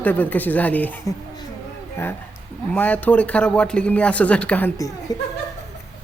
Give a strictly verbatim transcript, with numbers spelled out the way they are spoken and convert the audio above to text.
तब्येत कशी झाली? हा? माया थोडी खराब वाटली की मी असं झटका आणते.